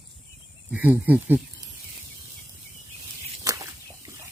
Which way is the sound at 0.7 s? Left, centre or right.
Centre.